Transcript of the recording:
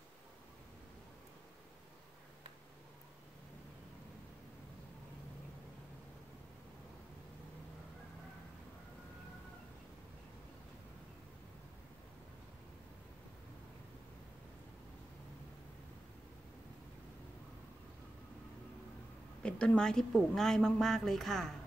เป็นต้นไม้ที่ปลูกง่ายมากๆเลยค่ะ